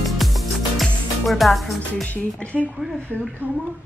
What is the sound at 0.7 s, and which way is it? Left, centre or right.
Speech, centre.